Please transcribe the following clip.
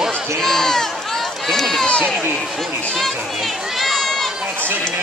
Down somewhere in the vicinity of 46, I think. About second down.